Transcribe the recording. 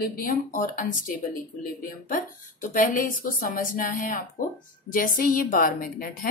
Equilibrium और unstable equilibrium पर। तो पहले इसको समझना है आपको। जैसे ये बार मैग्नेट है।